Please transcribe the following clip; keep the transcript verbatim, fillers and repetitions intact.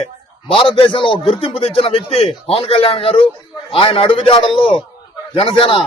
భారతదేశంలో గుర్తింపు తెచ్చిన వ్యక్తి పవన్ కళ్యాణ్ గారు. ఆయన అడుగుజాడల్లో జనసేన.